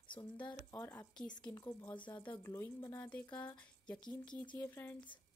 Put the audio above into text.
सुंदर और आपकी स्किन को बहुत ज़्यादा ग्लोइंग बना देगा, यकीन कीजिए फ्रेंड्स।